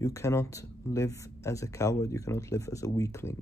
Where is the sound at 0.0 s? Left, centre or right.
Centre.